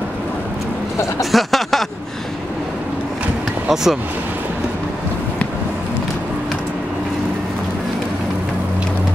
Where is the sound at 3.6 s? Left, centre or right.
Centre.